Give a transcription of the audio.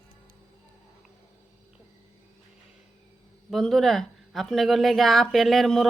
বন্ধুরা, আপনাদের লেগে আপেলের মোরব্বা।